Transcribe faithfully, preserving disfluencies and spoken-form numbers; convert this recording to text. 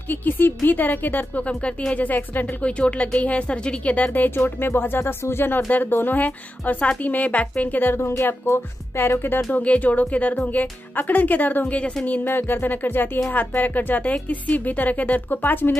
कि किसी भी तरह के दर्द को कम करती है, जैसे एक्सीडेंटल कोई चोट लग गई है, सर्जरी के दर्द है, चोट में बहुत ज़्यादा सूजन और दर्द दोनों है, और साथ ही में बैक पेन के दर्द होंगे आपको, पैरों के दर्द होंगे, जोड़ों के दर्द होंगे, अकड़न के दर्द होंगे, जैसे नींद में गर्दन अकड़ जाती है, हाथ पैर अकड़ जाते हैं, किसी भी तरह के दर्द को पाँच मिनट।